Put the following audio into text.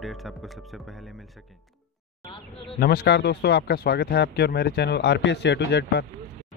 Updates आपको सबसे पहले मिल सकें। नमस्कार दोस्तों, आपका स्वागत है आपके और मेरे channel RPSC A to Z पर।